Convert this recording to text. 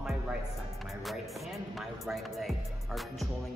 My right side, my right hand, my right leg are controlling.